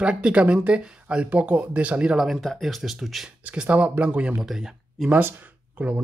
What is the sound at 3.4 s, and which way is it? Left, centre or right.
Speech, right.